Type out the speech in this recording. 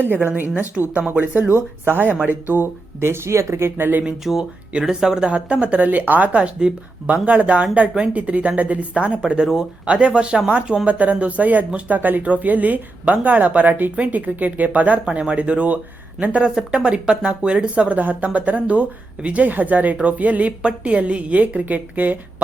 ಕೌಶಲ್ಯಗಳನ್ನು ಇನ್ನಷ್ಟು ಉತ್ತಮಗೊಳಿಸಲು ಸಹಾಯ ಮಾಡಿತ್ತು. ದೇಶೀಯ ಕ್ರಿಕೆಟ್ನಲ್ಲಿ ಮಿಂಚು. 2019ರಲ್ಲಿ ಆಕಾಶ್ ದೀಪ್ ಬಂಗಾಳದ ಅಂಡರ್-23 ತಂಡದಲ್ಲಿ ಸ್ಥಾನ ಪಡೆದರು. ಅದೇ ವರ್ಷ ಮಾರ್ಚ್ 9ರಂದು ಸೈಯದ್ ಮುಷ್ತಾಕ್ ಅಲಿ ಟ್ರೋಫಿಯಲ್ಲಿ ಬಂಗಾಳ ಪರ ಟಿ20 ಕ್ರಿಕೆಟ್ಗೆ ಪದಾರ್ಪಣೆ ಮಾಡಿದರು. ನಂತರ ಸೆಪ್ಟೆಂಬರ್ 24, 2019ರಂದು ವಿಜಯ್ ಹಜಾರೆ ಟ್ರೋಫಿಯಲ್ಲಿ ಪಟ್ಟಿಯಲ್ಲಿ ಎ ಕ್ರಿಕೆಟ್ಗೆ.